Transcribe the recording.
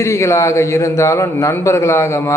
எதிரிகளாக இருந்தாலும் நண்பர்களாக.